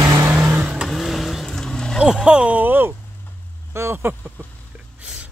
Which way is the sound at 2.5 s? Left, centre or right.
Right.